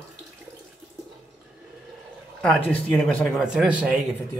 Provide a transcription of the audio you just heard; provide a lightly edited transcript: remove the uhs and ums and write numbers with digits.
A gestire questa regolazione 6 che effettivamente